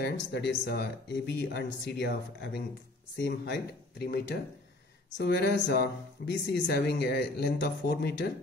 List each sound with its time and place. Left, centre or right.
0.0 s speech: left